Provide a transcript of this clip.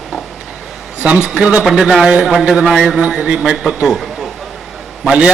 Sanskrit പണ്ഡിതനായിരുന്ന Shri Melpathur.